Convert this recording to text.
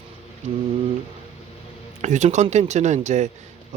요즘 컨텐츠는 이제